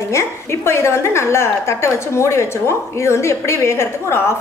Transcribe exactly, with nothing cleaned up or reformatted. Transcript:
இப்போ இதை வந்து நல்லா தட்டை வச்சு மூடி வச்சுருவோம். இது வந்து எப்படி வேகிறதுக்கு ஒரு ஆஃப்.